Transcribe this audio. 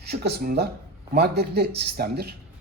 Şu kısmında magnetli sistemdir.